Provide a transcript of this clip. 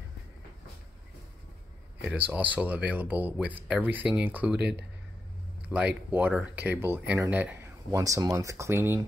It is also available with everything included: light, water, cable, internet, once a month cleaning.